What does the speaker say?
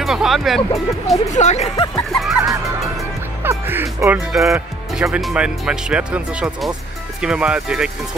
Überfahren werden. Und ich habe hinten mein Schwert drin, so schaut's aus. Jetzt gehen wir mal direkt ins